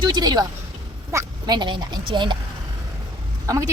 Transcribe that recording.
ചൂച്ചി തരുവാ? വേണ്ട വേണ്ട, എനിക്ക് വേണ്ട. നമുക്ക്.